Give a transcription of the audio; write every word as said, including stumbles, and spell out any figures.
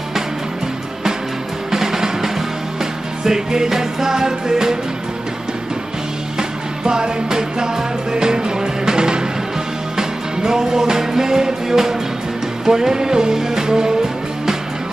Sé que ya es tarde para empezar de nuevo. No hubo remedio, fue un error.